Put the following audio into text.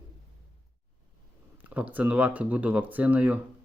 Вакцинувати буду вакциною.